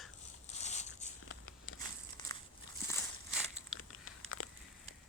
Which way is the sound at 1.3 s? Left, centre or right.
Left.